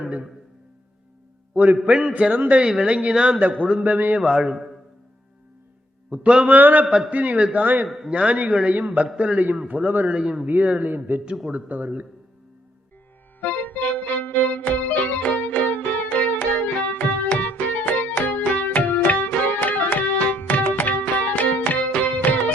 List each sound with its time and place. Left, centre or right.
1.5 s a man's voice: right
2.1 s a man's voice: right
2.6 s a man's voice: centre
4.2 s a man's voice: centre
6.1 s a man's voice: right
6.5 s a man's voice: right
7.9 s a man's voice: centre
8.1 s a man's voice: right
10.1 s a man's voice: centre
10.4 s a man's voice: right
13.4 s music: left